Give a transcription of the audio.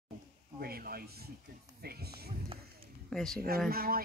Realised she could fish. Where's she going?